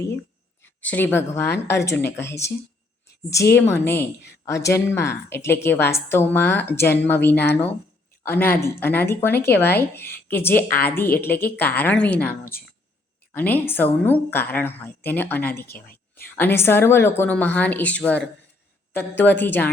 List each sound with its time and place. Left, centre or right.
0.8 s speech: centre
3.5 s speech: centre
12.3 s speech: left
13.3 s speech: centre
15.6 s speech: left
16.1 s speech: centre